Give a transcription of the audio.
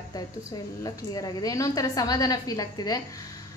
ಆಗ್ತಾಯಿತ್ತು. ಸೊ ಎಲ್ಲ ಕ್ಲಿಯರ್ ಆಗಿದೆ. ಏನೋ ಒಂಥರ ಸಮಾಧಾನ ಫೀಲ್ ಆಗ್ತಿದೆ.